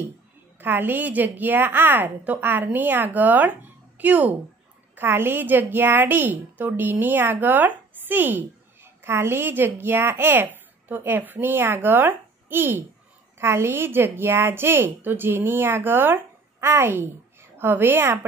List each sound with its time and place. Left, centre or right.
0.6 s a woman's voice: right